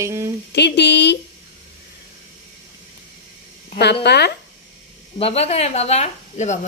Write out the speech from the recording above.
टिड्डी। पापा। बाबा कहाँ है? बाबा ले बाबा।